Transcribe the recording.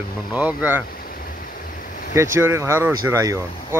Много. Кечерен хороший район.